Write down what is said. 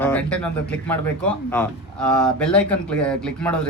ಗಂಟೆನೊಂದು click ಮಾಡಬೇಕು. Bell icon click ಮಾಡೋದ್ರಿಂದ.